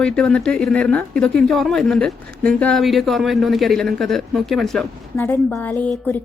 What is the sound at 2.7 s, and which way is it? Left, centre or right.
Speech, centre.